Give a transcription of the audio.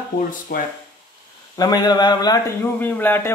Whole square. நம்ம இதில் வேறு விளையாட்டு யூவி விளையாட்டே.